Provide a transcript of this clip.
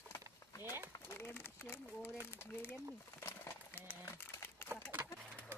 E? Em, sien, oren, ngeremi.